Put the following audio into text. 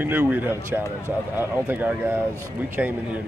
We knew we'd have a challenge. I don't think our guys, we came in here.